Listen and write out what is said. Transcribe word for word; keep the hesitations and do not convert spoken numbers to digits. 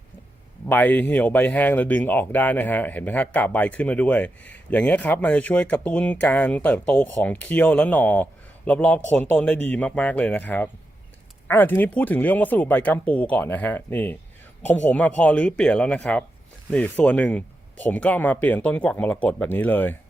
ใบเหี่ยวใบแห้งนะดึงออกได้นะฮะเห็นไหมครับกาบใบขึ้นมาด้วย อย่างเงี้ยครับมันจะช่วยกระตุ้นการเติบโตของเขี้ยวและหน่อรอบๆโคนต้นได้ดีมากๆเลยนะครับ อ่าทีนี้พูดถึงเรื่องวัสดุใบก้ามปูก่อนนะฮะนี่ของผมมาพอรื้อเปลี่ยนแล้วนะครับ นี่ส่วนหนึ่งผมก็เอามาเปลี่ยนต้นกวักมรกตแบบนี้เลย